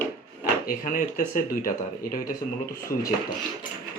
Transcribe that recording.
আর এখানে হইতেছে দুইটা তার, এটা হইতেছে মূলত সুইচের তার।